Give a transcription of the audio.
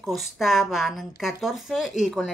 Costaban 14 y con la